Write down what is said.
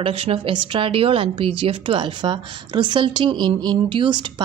Production of estradiol and PGF2 alpha, resulting in induced